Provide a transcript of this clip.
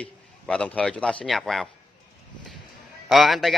Và đồng thời chúng ta sẽ nhạc vào. Antiga.